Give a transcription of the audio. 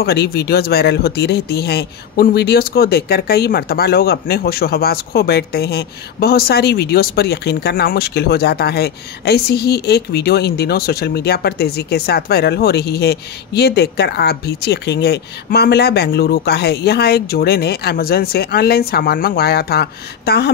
गरीब videos viral होती रहती हैं। उन वीडियोस को देखकर कई मर्तबा लोग अपने होशो हवास खो बैठते हैं। बहुत सारी वीडियोस पर यकीन करना मुश्किल हो जाता है। ऐसी ही एक वीडियो इन दिनों सोशल मीडिया पर तेज़ी के साथ वायरल हो रही है। ये देखकर आप भी चीखेंगे। मामला बेंगलुरु का है। यहाँ एक जोड़े ने अमेज़न से ऑनलाइन सामान मंगवाया था, ताहम।